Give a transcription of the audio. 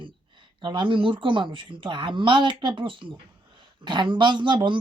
কারণ আমি মূর্খ মানুষ। কিন্তু আমার একটা প্রশ্ন, গান বাজনা বন্ধ।